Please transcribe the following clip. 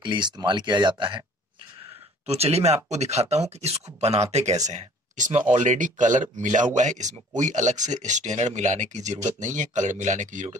के लिए इस्तेमाल किया जाता है। तो चलिए मैं आपको दिखाता हूँ कि इसको बनाते कैसे हैं। इसमें ऑलरेडी कलर मिला हुआ है, इसमें कोई अलग से स्टेनर मिलाने की ज़रूरत नहीं है, कलर मिलाने की ज़रूरत।